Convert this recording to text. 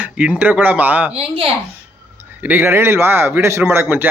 Intro ಕೊಡಮ್ಮ. ಹೆಂಗೆ? ಈಗ ನಾನು ಹೇಳಿಲ್ವಾ ವಿಡಿಯೋ ಶುರು ಮಾಡಕ್ ಮುಂಚೆ?